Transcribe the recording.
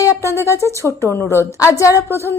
আপনাদের কাছে ছোট্ট অনুরোধ। আর যারা প্রথম